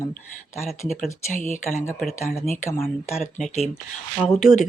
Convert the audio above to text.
താരത്തിന്റെ പ്രതിച്ഛായയെ കളങ്കപ്പെടുത്താനുള്ള നീക്കമാണെന്നും താരത്തിന്റെ ടീം ഔദ്യോഗിക.